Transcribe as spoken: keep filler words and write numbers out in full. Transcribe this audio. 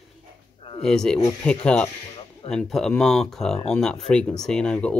is it will pick up and put a marker on that frequency. You know, we've got